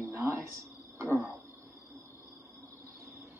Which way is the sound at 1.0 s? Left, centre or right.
Right.